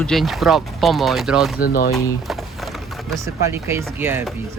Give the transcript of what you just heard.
Dzień po, moi drodzy, no i wysypali case G, widzę.